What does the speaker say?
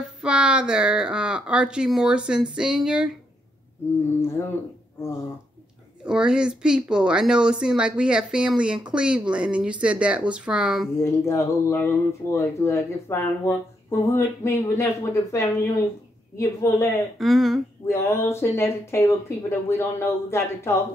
Father, Archie Morrison Sr.? Or his people. I know it seemed like we have family in Cleveland, and you said that was from... Yeah, he got a whole lot on the floor, too. I just find one. When we went, me and Vanessa went to the family reunion year before last, we all sitting at the table, people that we don't know, we got to talk.